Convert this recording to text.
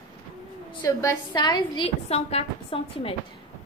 So bust size li 104 santimet.